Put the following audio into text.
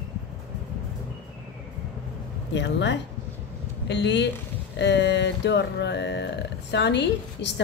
يلا اللي دور ثاني.